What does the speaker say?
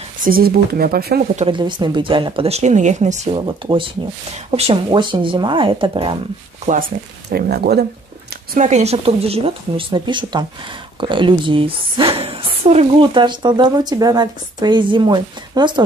Здесь будут у меня парфюмы, которые для весны бы идеально подошли, но я их носила вот осенью. В общем, осень, зима — это прям классные времена года. Смотря, конечно, кто где живет, мне сейчас напишут там люди из Сургута, что да ну тебя нафиг с твоей зимой. У нас тоже.